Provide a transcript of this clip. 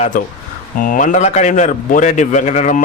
యాదవ్, మండల కన్వీనర్ బోరెడ్డి వెంకటరమణ.